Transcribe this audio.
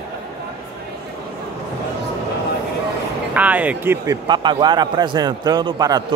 A equipe Papaguara apresentando para